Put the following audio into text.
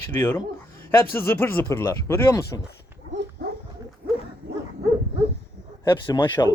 Pişiriyorum. Hepsi zıpır zıpırlar. Görüyor musunuz? Hepsi maşallah.